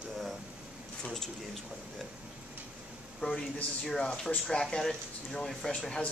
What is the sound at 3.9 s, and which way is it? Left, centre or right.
Speech, centre.